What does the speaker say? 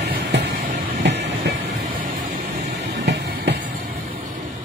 (no speech)